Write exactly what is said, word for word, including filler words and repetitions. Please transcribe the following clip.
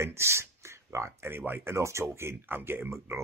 Right, anyway, enough talking. I'm getting McDonald's.